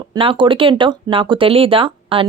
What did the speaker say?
నా కొడుకేంటో నాకు తెలీదా అని.